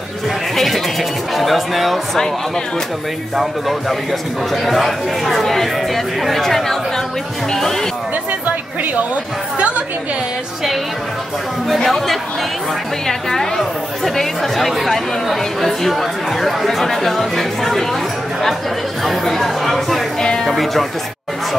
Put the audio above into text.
She does nails, so I'm gonna put the link down below, that way you guys can go check it out. Yes, yes, come get your nails done with me. This is like pretty old, still looking good, shape, no lifting. But yeah, guys, today is such an exciting day. We're gonna go bowling after this. And gonna be drunk as fuck, so.